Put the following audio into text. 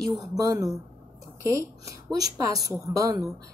E urbano, ok? O espaço urbano,